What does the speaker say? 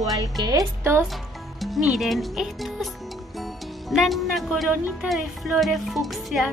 Igual que estos, miren, estos dan una coronita de flores fucsia.